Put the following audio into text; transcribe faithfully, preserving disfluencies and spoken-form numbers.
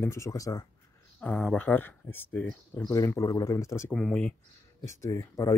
Sus hojas a, a bajar. Este, por ejemplo, deben por lo regular deben estar así como muy este, paraditas.